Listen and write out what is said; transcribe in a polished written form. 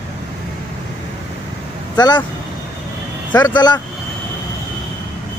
चला सर, चला.